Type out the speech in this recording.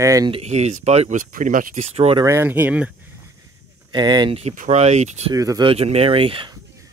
And his boat was pretty much destroyed around him, and he prayed to the Virgin Mary.